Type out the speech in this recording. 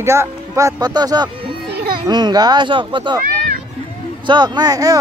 3, 4, foto sok. Enggak, sok foto. Sok naik, ayo.